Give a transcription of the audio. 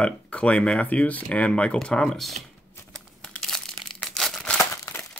Clay Matthews and Michael Thomas.